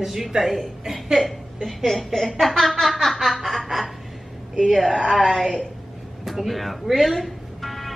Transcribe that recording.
You think? Yeah, I. Really?